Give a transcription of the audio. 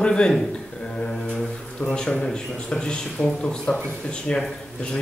Dobry wynik, który osiągnęliśmy. 40 punktów statystycznie, jeżeli